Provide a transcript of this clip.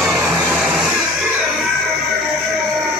(no speech)